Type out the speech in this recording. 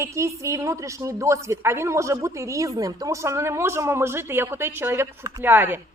Якийсь свій внутрішній досвід, а він може бути різним, тому що, ну, не можемо ми жити як отой чоловік в футлярі.